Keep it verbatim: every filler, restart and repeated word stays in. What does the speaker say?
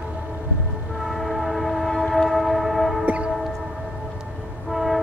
(no speech)